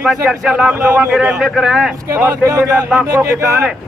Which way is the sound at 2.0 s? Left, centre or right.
Right.